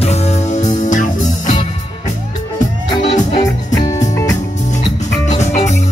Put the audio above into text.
(no speech)